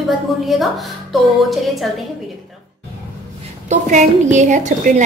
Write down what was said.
मत भूलिएगा। तो चलिए चलते हैं वीडियो की तरफ। तो फ्रेंड ये है थ्रिफ्टिंग।